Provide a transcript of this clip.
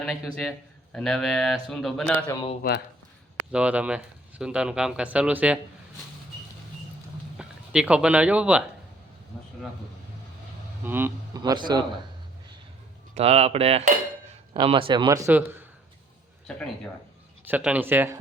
નાખ્યું છે અને હવે સુંદો બનાવશે મારા પપ્પા. જો તમે, સુંદાનું કામકાજ ચાલુ છે. તીખો બનાવજો પપ્પા. મરચું. તો હાલ આપણે આમાં છે મરચું. ચટણી કહેવાય. ચટણી છે.